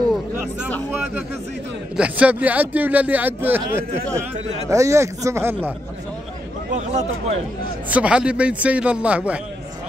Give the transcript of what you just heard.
هو هذاك الزيتون. الحساب اللي عندي ولا اللي عند هياك؟ سبحان الله. هو غلط. سبحان اللي ما ينسى الا الله واحد.